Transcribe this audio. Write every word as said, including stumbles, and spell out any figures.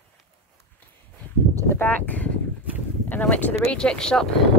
To the back, and I went to the reject shop.